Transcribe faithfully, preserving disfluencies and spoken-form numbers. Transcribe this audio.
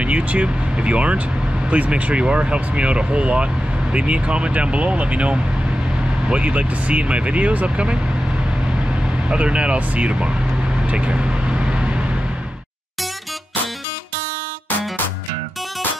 On YouTube. If you aren't, please make sure you are. It helps me out a whole lot. Leave me a comment down below. Let me know what you'd like to see in my videos upcoming. Other than that, I'll see you tomorrow. Take care.